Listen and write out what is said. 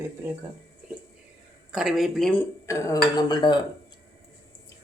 കറിവേപ്പിലയും നമ്മളുടെ.